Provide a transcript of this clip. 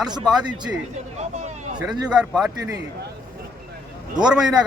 మనసు బాధించి చిరంజీవి గారి పార్టీని దూరమైనా.